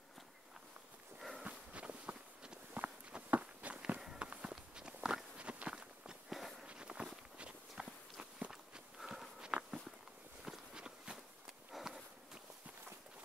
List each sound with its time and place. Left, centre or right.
1.4 s walk: right
6.2 s walk: centre
6.6 s walk: centre
9.4 s walk: centre